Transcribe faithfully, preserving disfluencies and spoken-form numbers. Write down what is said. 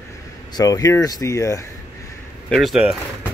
So here's the, uh, there's the.